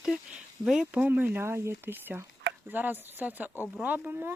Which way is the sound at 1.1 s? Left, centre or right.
Right.